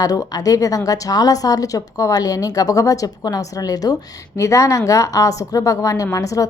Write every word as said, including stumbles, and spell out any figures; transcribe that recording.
అదేవిధంగా చాలాసార్లు చెప్పుకోవాలి అని గబగబా చెప్పుకోని అవసరం లేదు. నిదానంగా ఆ శుక్ర భగవాన్ని మనసులో.